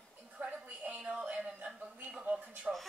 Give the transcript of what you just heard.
Incredibly anal and an unbelievable control.